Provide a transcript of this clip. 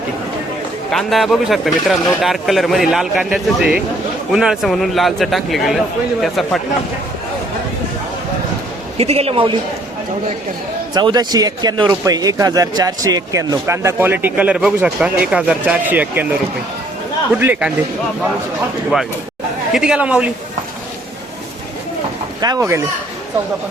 कांदा बघू शकता मित्रांनो, डार्क कलर मध्ये लाल कांद्याचंच आहे. उन्हाळ्याचं म्हणून लालचं टाकलं गेलं. त्याचा फटका. किती गेलं माऊली? 1491 रुपये, 1491. कांदा क्वालिटी, कलर बघू शकता. 1491 रुपये. कुठले कांदे? वावी. किती गेला माऊली? काय भाव गेले?